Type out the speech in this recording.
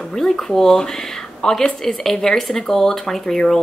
Really cool. August is a very cynical 23-year-old.